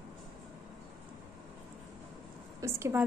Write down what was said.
उसके बाद।